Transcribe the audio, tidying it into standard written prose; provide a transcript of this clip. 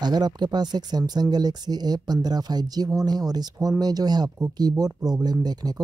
अगर आपके पास एक Samsung Galaxy A15 5G phone है और इस फ़ोन में जो है आपको कीबोर्ड प्रॉब्लम देखने को